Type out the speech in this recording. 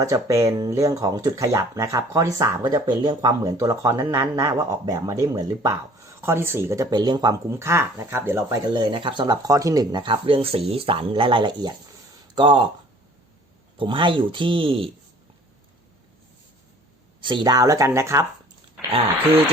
ก็จะเป็นเรื่องของจุดขยับนะครับ ข้อที่ 3 ก็จะเป็นเรื่องความเหมือนตัวละครนั้นๆนะว่าออกแบบมาได้เหมือนหรือเปล่า ข้อที่ 4 ก็จะเป็นเรื่องความคุ้มค่านะครับ เดี๋ยวเราไปกันเลยนะครับสำหรับข้อที่1นะครับเรื่องสีสันและรายละเอียด ก็ ผมให้อยู่ที่ 4 ดาวแล้วกันนะครับ คือ